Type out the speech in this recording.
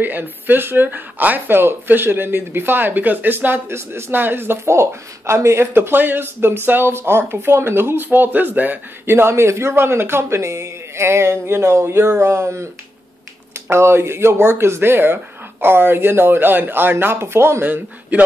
And Fisher, I felt Fisher didn't need to be fired because it's not his fault. I mean, if the players themselves aren't performing, then whose fault is that? You know, I mean, if you're running a company and, you know, your workers there are, you know, are not performing, you know,